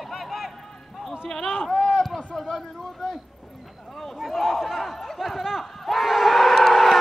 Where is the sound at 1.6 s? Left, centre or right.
Centre.